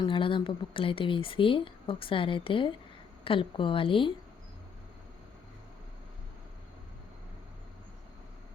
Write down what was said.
బంగాళాదుంప ముక్కలు అయితే వేసి ఒకసారి అయితే కలుపుకోవాలి.